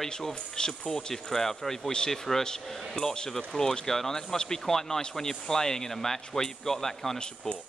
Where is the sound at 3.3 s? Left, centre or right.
Centre.